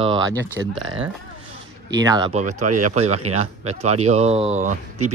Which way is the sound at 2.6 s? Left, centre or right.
Right.